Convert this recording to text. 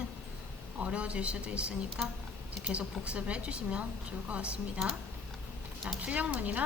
어려워질 수도 있으니까 이제 계속 복습을 해주시면 좋을 것 같습니다. 자, 출력문이랑.